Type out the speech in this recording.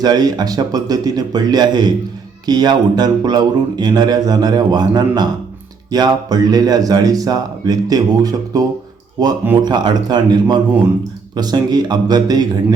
जाळी अशा पद्धतीने पडली आहे की या उड्डाणपुलावरून येणाऱ्या जाणाऱ्या वाहनांना या पडलेल्या जाळीचा व्यत्यय होऊ शकतो व मोठा अडथळा निर्माण होऊन प्रसंगी अपघातही घडण्या.